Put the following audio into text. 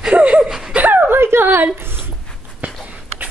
Oh my god.